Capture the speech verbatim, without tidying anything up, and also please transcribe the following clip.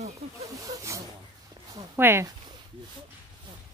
Where?